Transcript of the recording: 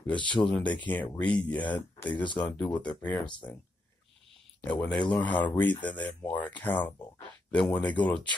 Because children, they can't read yet. They just going to do what their parents think. And when they learn how to read, then they're more accountable. Then when they go to